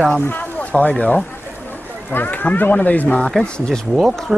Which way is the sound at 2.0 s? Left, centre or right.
Left.